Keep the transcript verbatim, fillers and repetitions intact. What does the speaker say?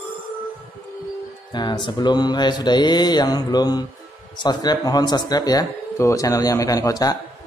Nah, sebelum saya sudahi, yang belum subscribe mohon subscribe ya untuk channelnya Mekanik Kocak.